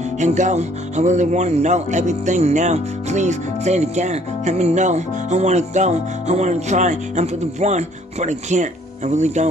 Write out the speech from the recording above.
And go. I really wanna know everything now. Please say it again. Let me know. I wanna go. I wanna try and be the one, but I can't. I really don't.